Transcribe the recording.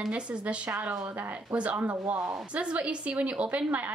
And this is the shadow that was on the wall. So this is what you see when you open. My